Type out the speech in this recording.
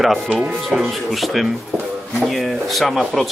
W związku z tym nie sama